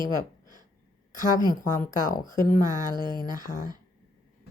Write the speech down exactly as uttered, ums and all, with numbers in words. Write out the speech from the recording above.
แบบ คราบแห่งความเก่าขึ้นมาเลยนะคะ